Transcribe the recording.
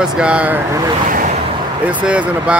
Guy, and it says in the Bible.